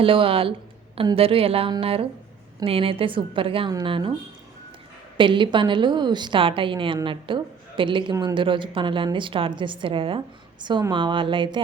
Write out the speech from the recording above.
Hello all, అందరూ ఎలా ఉన్నారు? నేనైతే సూపర్గా ఉన్నాను. పెళ్లి పనులు స్టార్ట్ అయినాయి అన్నట్టు. పెళ్ళికి ముందు రోజు పనులన్నీ స్టార్ట్ చేస్తారు కదా. సో మా వాళ్ళైతే.